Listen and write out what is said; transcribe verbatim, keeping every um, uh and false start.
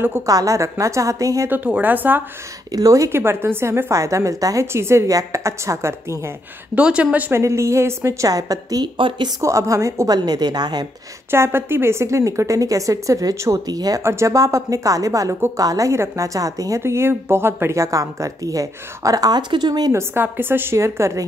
को काला रखना चाहते हैं तो थोड़ा सा लोहे के बर्तन से हमें फ़ायदा मिलता है, चीज़ें रिएक्ट अच्छा करती हैं। दो चम्मच मैंने ली है इसमें चाय पत्ती और इसको अब हमें उबलने देना है। चाय पत्ती basically nicotinic acid से रिच होती है और जब आप अपने काले बालों को काला ही रखना चाहते हैं तो ये बहुत बढ़िया काम करती है। और आज के जो मैं ये नुस्खा आपके साथ शेयर कर रही